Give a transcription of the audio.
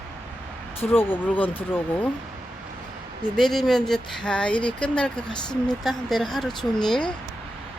들어오고 물건 들어오고 이제 내리면 이제 다 일이 끝날 것 같습니다. 내일 하루 종일.